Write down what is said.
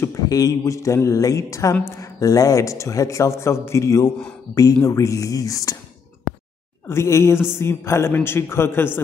To pay, which then later led to her Tlof Tlof video being released. The ANC Parliamentary Caucus